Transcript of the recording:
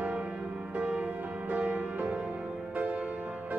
(no speech)